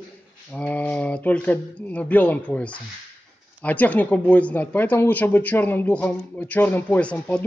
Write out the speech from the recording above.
только, ну, белым поясом. А технику будет знать. Поэтому лучше быть черным поясом по.